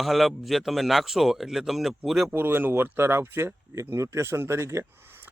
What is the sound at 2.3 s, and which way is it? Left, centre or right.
Speech, right.